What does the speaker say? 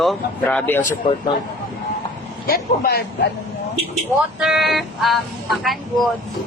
Grabe ang support, ma'am. Yan po ba, ano nyo? Water, makan goods.